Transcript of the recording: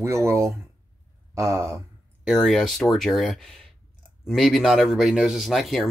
Wheelwell area, storage area. Maybe not everybody knows this, and I can't